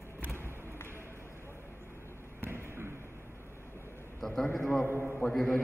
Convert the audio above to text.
Татами 2. Победа.